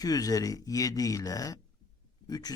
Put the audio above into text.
2 üzeri 7 ile 3.